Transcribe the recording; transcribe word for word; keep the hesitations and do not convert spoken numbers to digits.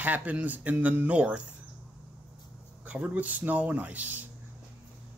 Happens in the north, covered with snow and ice.